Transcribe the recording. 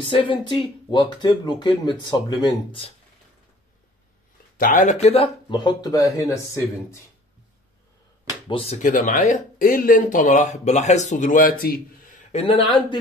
70 واكتب له كلمة supplement. تعالى كده نحط بقى هنا ال 70. بص كده معايا، إيه اللي انت ملاحظته دلوقتي؟ ان أنا عندي.